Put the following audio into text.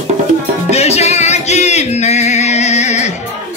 Déjà Guinée.